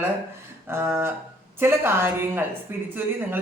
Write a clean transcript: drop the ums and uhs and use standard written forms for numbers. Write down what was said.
ചില കാര്യങ്ങൾ സ്പിരിച്വലി നിങ്ങൾ